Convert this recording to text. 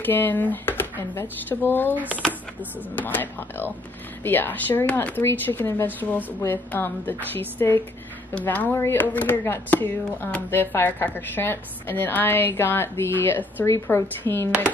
Chicken and vegetables. This is my pile. But yeah, Sherry got 3 chicken and vegetables with the cheesesteak. Valerie over here got 2, the firecracker shrimps. And then I got the 3 protein mix.